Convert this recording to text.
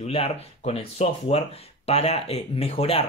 Celular, con el software para mejorar.